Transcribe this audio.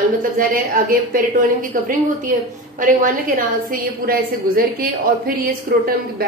मतलब ज़ाहिर आगे पेरिटोनियम की कवरिंग होती है और इंग्वाइनल कैनाल से ये पूरा ऐसे गुजर के और फिर ये स्क्रोटम।